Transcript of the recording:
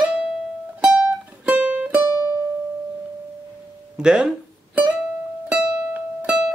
Then.